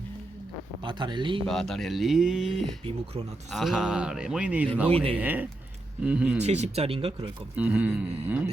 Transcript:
마타렐리, 마다렐리. 비무크로나투스. 아하, 레모이네이도 레모이네이. 나오네. 70짜리인가 그럴 겁니다.